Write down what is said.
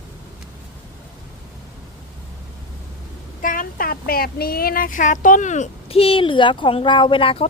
การตัดแบบนี้นะคะ ต้นที่เหลือของเราเวลาเขา